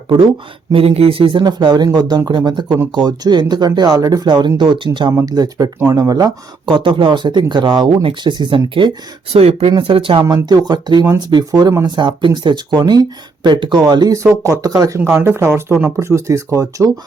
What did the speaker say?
ఇప్పుడు మీరు ఇంక ఈ సీజన్లో ఫ్లవరింగ్ వద్దనుకునే అయితే కొనుక్కోవచ్చు. ఎందుకంటే ఆల్రెడీ ఫ్లవరింగ్తో వచ్చిన చామంతులు తెచ్చిపెట్టుకోవడం వల్ల కొత్త ఫ్లవర్స్ అయితే ఇంకా రావు నెక్స్ట్ సీజన్కే. సో ఎప్పుడైనా సరే చామంతి ఒక 3 months before మనం సాప్లింగ్స్ తెచ్చుకొని పెట్టుకోవాలి. సో కొత్త కలెక్షన్ కావాలంటే ఫ్లవర్స్తో ఉన్నప్పుడు చూసి తీసుకోవచ్చు.